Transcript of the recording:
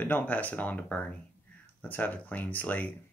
But don't pass it on to Bernie. Let's have a clean slate.